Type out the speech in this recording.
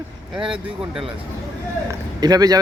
এখানে 2 কুইন্টাল আছে। এভাবে যাবে।